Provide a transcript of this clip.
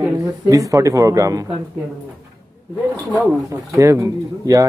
This is 44 gram. Very small ones also. Yeah.